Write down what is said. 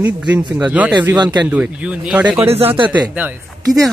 Need green fingers, not everyone can do it. थोडे कडेन जाता ते. कितें?